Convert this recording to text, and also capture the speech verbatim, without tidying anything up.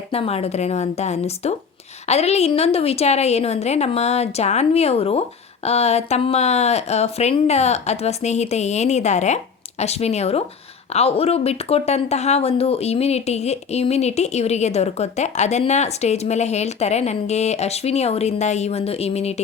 ಮಾಡಿದ್ರೇನೋ ಅಂತ ಅನ್ನಿಸ್ತು. ಅದರಲ್ಲಿ ಇನ್ನೊಂದು ವಿಚಾರ ಏನು ಅಂದರೆ, ನಮ್ಮ ಜಾನ್ವಿ ಅವರು ತಮ್ಮ ಫ್ರೆಂಡ್ ಅಥವಾ ಸ್ನೇಹಿತೆ ಏನಿದ್ದಾರೆ ಅಶ್ವಿನಿ ಅವರು, ಅವರು ಬಿಟ್ಕೊಟ್ಟಂತಹ ಒಂದು ಇಮ್ಯುನಿಟಿಗೆ ಇಮ್ಯುನಿಟಿ ಇವರಿಗೆ ದೊರಕುತ್ತೆ. ಅದನ್ನು ಸ್ಟೇಜ್ ಮೇಲೆ ಹೇಳ್ತಾರೆ, ನನಗೆ ಅಶ್ವಿನಿ ಅವರಿಂದ ಈ ಒಂದು ಇಮ್ಯುನಿಟಿ.